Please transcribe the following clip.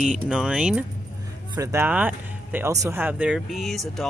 $9 for that. They also have their bees, $1.